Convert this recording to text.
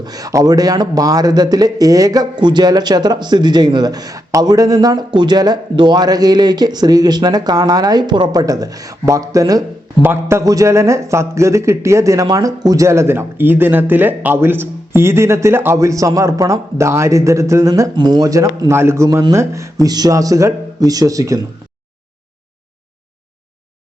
അവിടെയാണ് ഭാരതത്തിലെ ഏക കുചേല ക്ഷേത്രം സ്ഥിതി ചെയ്യുന്നത്. അവിടെ നിന്നാണ് കുചേലൻ ദ്വാരകയിലേക്ക് ശ്രീകൃഷ്ണനെ കാണാനായി പുറപ്പെട്ടത്. ഭക്തകുചേലന് സദ്ഗതി കിട്ടിയ ദിനമാണ് കുചേല ദിനം. ഈ ദിനത്തിലെ അവിൽ സമർപ്പണം ദാരിദ്ര്യത്തിൽ നിന്ന് മോചനം നൽകുമെന്ന് വിശ്വാസികൾ വിശ്വസിക്കുന്നു.